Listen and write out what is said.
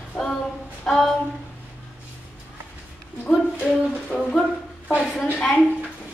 A good person and.